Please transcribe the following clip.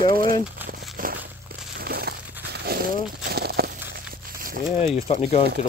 Going. Yeah, you're starting to go into the